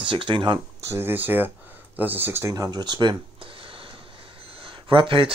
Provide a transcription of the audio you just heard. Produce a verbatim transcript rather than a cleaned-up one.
sixteen hundred, see this here, does the sixteen hundred spin. Rapid.